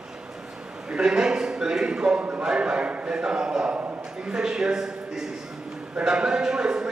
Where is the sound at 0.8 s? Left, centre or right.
Centre.